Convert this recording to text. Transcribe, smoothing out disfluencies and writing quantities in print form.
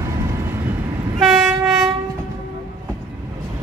(no speech)